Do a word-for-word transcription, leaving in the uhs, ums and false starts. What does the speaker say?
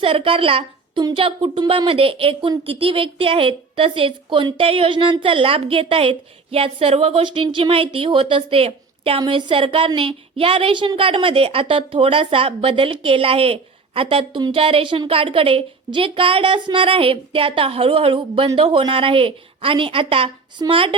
सरकारला तुमच्या कुटुंबामध्ये एकूण किती व्यक्ती आहेत, तसेच कोणत्या योजनांचा लाभ घेत आहेत, या सर्व गोष्टींची माहिती होत असते. त्यामुळे सरकारने या रेशन कार्डमध्ये आता थोडासा बदल केला आहे. आता तुमच्या रेशन कार्डकडे जे कार्ड असणार आहे ते आता हळूहळू बंद होणार आहे आणि आता स्मार्ट.